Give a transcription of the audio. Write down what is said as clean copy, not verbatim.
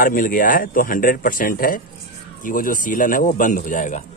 मिल गया है तो 100% है कि वो जो सीलन है वो बंद हो जाएगा।